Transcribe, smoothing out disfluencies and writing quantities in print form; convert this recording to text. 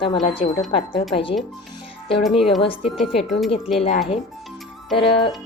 मला जेवढं पातळ पाहिजे तेवढं मी व्यवस्थित ते फेटून घेतलेलं आहे. तर.